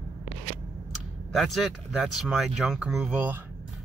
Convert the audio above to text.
That's it. That's my junk removal.